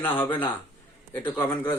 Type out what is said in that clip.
না হবে না, একটু কমেন্ট করে।